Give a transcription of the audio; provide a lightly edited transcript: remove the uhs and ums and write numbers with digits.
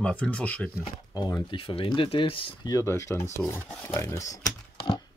1,5er Schritten. Und ich verwende das hier, da ist dann so ein kleines